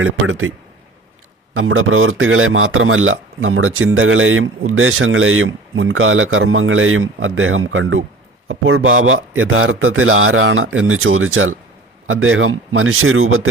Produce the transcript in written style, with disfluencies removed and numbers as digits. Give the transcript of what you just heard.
വെളിപ്പെടുത്തി. നമ്മുടെ പ്രവൃത്തികളെ മാത്രമല്ല, നമ്മുടെ ചിന്തകളെയും ഉദ്ദേശങ്ങളെയും മുൻകാല കർമ്മങ്ങളെയും അദ്ദേഹം കണ്ടു. അപ്പോൾ ബാബ യഥാർത്ഥത്തിൽ ആരാണ് എന്ന് ചോദിച്ചാൽ, അദ്ദേഹം മനുഷ്യരൂപത്തിൽ.